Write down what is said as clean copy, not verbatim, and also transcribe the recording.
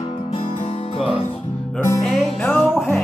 'Cause there ain't no.